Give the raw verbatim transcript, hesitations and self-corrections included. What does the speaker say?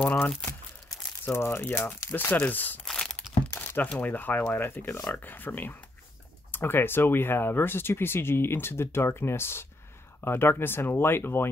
On. So uh, yeah, this set is definitely the highlight, I think, of the arc for me. Okay, so we have Versus two P C G, Into the Darkness, uh, Darkness and Light Volume.